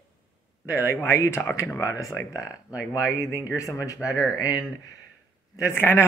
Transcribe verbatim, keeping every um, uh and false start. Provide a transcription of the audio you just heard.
They're like, why are you talking about us like that? Like, why do you think you're so much better? And that's kind of